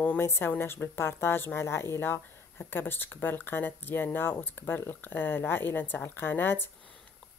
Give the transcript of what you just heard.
وما ينساوناش بال partage مع العائلة هكا باش تكبر القناة ديالنا وتكبر العائلة نتاع القناة.